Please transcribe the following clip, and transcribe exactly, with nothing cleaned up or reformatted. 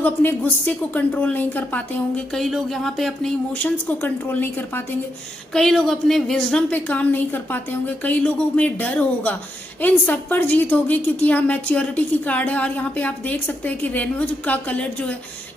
अपने गुस्से को कंट्रोल नहीं कर पाते होंगे, कई लोग यहाँ पे अपने इमोशंस को कंट्रोल नहीं कर पाते होंगे, कई लोग अपने विजडम पे काम नहीं कर पाते होंगे, कई लोगों में डर होगा। इन सब पर जीत होगी क्योंकि यहाँ मैच्योरिटी की कार्ड है। और यहाँ पे आप देख सकते हैं कि रेनबो का कलर जो है।